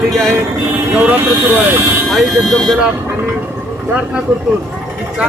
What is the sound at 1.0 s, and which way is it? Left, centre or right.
Speech, right.